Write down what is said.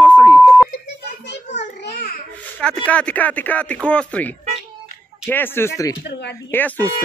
काती काती काती काती कोस्त्री। हे सुस्त्री। हे सुस्त्री।